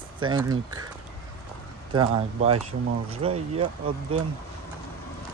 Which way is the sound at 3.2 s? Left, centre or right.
Centre.